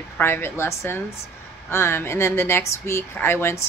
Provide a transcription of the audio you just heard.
Private lessons. And then the next week I went